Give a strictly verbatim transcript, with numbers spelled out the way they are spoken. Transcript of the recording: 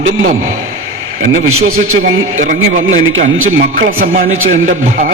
കുടുംബം, എന്നെ വിശ്വസിച്ച് വന്ന് ഇറങ്ങി വന്ന് എനിക്ക് അഞ്ച് മക്കളെ സമ്മാനിച്ച എന്റെ ഭാര്യ.